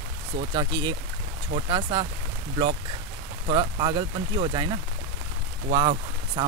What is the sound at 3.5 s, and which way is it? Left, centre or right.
Speech, centre.